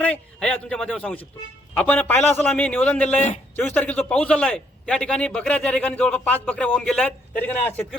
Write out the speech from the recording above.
नाही, हे तुमच्या माध्यमातून सांगू शकतो. आपण पाहिला असेल, आम्ही निवेदन दिलं आहे. 24 तारखेला जो पाऊस झाला आहे, त्या ठिकाणी बकऱ्या, त्या ठिकाणी जवळपास 5 बकऱ्या वाहून गेल्या आहेत. त्या ठिकाणी आज शेतकरी.